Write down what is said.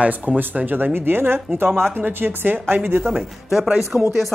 Mas como o stand é da AMD, né? Então a máquina tinha que ser AMD também. Então é para isso que eu montei essa